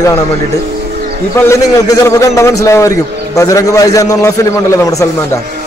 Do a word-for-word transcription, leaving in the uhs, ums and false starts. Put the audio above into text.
കാണാൻ വേണ്ടിയിട്ട്. ഈ പള്ളി നിങ്ങൾക്ക് ചിലപ്പോൾ കണ്ടാൽ മനസ്സിലാവുമായിരിക്കും. ബജരംഗ് ഭായിജാൻ എന്നുള്ള ഫിലിം ഉണ്ടല്ലോ നമ്മുടെ സൽമാന്റെ.